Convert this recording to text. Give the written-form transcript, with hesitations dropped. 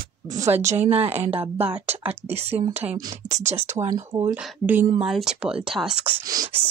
vagina and a butt at the same time. It's just one hole doing multiple tasks.